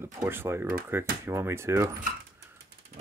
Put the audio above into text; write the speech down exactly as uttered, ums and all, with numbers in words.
The porch light real quick if you want me to.